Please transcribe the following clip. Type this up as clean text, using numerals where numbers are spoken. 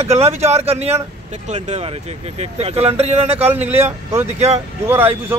गल्लां बी चार करनियां न। ते कैलेंडर दे बारे च? ते कैलेंडर जेह्ड़ा इ'नें कल निकलेआ, तुसें दिक्खेआ, युवा राजपूत सभा।